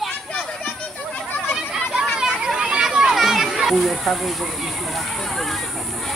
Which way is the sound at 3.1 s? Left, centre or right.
Centre.